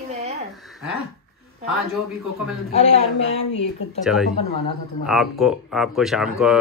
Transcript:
हैं? हाँ, जो भी कोकोमेलन। अरे यार, मैं भी एक चलो जी। बनवाना था तुम्हारे। आपको शाम को।